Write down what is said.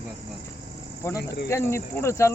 पण आता त्यांनी पुढं चालू.